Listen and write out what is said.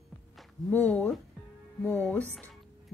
More, most,